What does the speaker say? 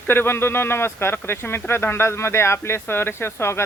शेतकरी बंधूंनो नमस्कार. कृषी मित्र धनराजमध्ये आपले सहर्ष स्वागत.